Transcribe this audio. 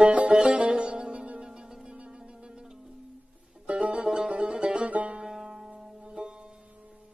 (no speech)